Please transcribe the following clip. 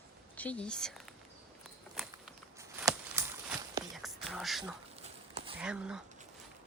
Чиїсь. Як страшно. Темно.